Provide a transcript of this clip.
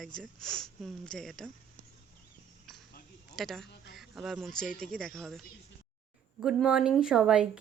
লাগছে জায়গাটা। টাটা, আবার মুন্সিয়ারিতে গিয়ে দেখা হবে। গুড মর্নিং সবাইকে।